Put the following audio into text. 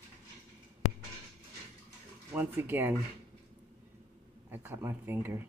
Once again, I cut my finger.